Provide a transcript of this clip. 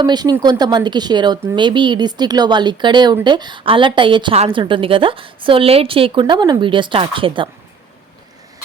Information ఇంకొంతమందికి share అవుతుంది. Maybe ఈ డిస్టిక్లో వాళ్ళు ఇక్కడే ఉంటే అలర్ట్ అయ్యే ఛాన్స్ ఉంటుంది కదా. సో లేట్ చేయకుండా మనం వీడియో స్టార్ట్ చేద్దాం.